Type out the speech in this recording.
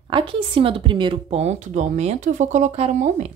Aqui em cima do primeiro ponto do aumento, eu vou colocar um aumento.